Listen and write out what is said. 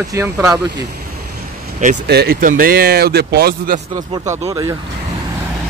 Tinha entrado aqui. E também é o depósito dessa transportadora aí, ó.